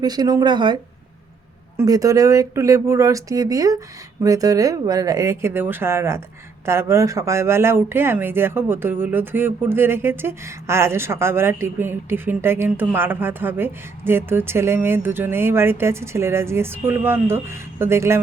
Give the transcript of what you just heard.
বেশি নোংরা হয়। ভেতরেও একটু লেবুর রস দিয়ে দিয়ে ভেতরে রেখে দেবো সারা রাত। তারপরে সকালবেলা উঠে আমি এই যে দেখো বোতলগুলো ধুয়ে উপর দিয়ে রেখেছি। আর আজকে সকালবেলা টিফিনটা কিন্তু মার ভাত হবে, যেহেতু ছেলে মেয়ে দুজনেই বাড়িতে আছে, ছেলের আজকে স্কুল বন্ধ। তো দেখলাম।